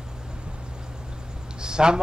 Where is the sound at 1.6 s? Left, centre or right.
Right.